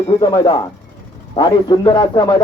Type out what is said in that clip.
मैदान आणि सुंदर असं मैदान.